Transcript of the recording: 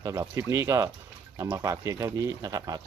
สำหรับคลิปนี้ก็นำมาฝากเพียงเท่านี้นะครับหาก